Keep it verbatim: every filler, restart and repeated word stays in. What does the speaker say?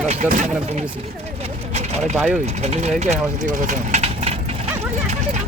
রাশিদাত নামে ফোন দিছি। অনেক ভাই ওই আমার সাথে কথা।